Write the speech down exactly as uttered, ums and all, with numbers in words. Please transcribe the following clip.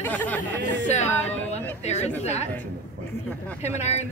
So there is that. Him and I are in the